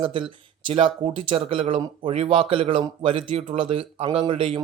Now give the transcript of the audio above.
ചില കൂട്ടിച്ചേർക്കലുകളും ഒഴിവാക്കലുകളും വരുത്തിയിട്ടുള്ളത് അംഗങ്ങളുടെയും.